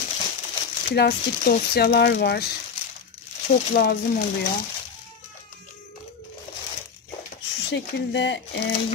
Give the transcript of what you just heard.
Plastik dosyalar var. Çok lazım oluyor. Şu şekilde.